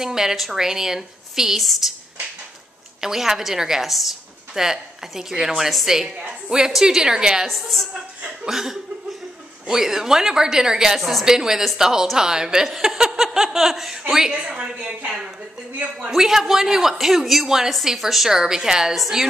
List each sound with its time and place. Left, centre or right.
0.0 s a woman's voice: centre
3.0 s a woman's voice: centre
6.0 s a woman's voice: centre
7.4 s a woman's voice: centre
11.0 s a woman's voice: centre
11.2 s a woman's voice: centre
14.3 s a woman's voice: centre
16.1 s a woman's voice: centre